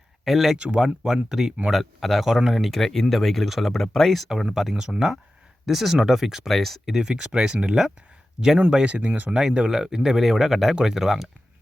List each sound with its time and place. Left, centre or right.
0.3 s speech: centre
0.5 s speech: centre
2.6 s speech: centre
6.5 s speech: centre
6.9 s speech: centre
9.3 s speech: centre